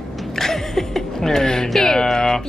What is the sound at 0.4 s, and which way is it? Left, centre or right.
Speech, centre.